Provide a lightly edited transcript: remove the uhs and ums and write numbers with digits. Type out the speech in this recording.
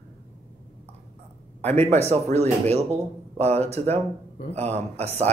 I made myself really available to them. Aside.